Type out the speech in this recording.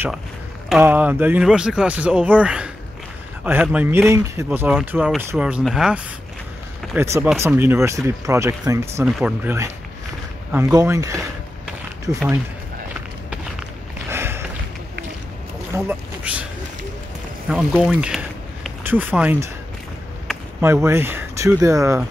Shot. The university class is over. I had my meeting. It was around 2 hours, 2 hours and a half. It's about some university project thing. It's not important really. I'm going to find. Hold on. Oops. Now I'm going to find my way to the